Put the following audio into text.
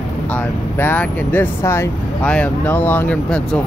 I'm back, and this time I am no longer in Pennsylvania.